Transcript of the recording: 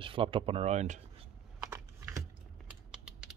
Just flapped up and around.